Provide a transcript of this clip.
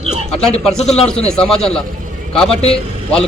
అట్లాంటి పరిస్థితులు నడుస్తున్నాయి సమాజంలో. కాబట్టి వాళ్ళు.